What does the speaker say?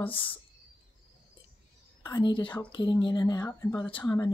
I needed help getting in and out, and by the time I